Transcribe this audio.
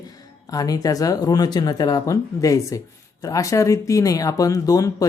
आणि त्याचं ऋणचिन्ह त्याला आपण द्यायचं आहे. तर अशा रीतीने आपण दोन.